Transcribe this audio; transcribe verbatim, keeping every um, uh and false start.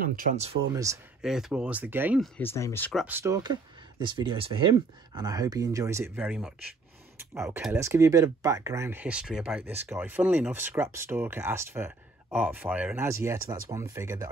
On Transformers Earth Wars the game. His name is Scrapstalker. This video is for him, and I hope he enjoys it very much. Okay, let's give you a bit of background history about this guy. Funnily enough, Scrapstalker asked for Artfire, and as yet, that's one figure that